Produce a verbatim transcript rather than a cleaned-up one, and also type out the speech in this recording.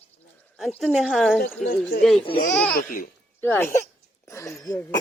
आणि तुम्ही हा द्या इकडे. बसली. टॉल.